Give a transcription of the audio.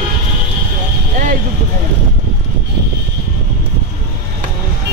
এই দুটো।